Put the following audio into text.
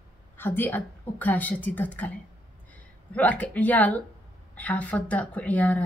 Haddii aad u kaashatid dad kale. Wuxuu arkay ciyaal xaafadda ku ciyaara.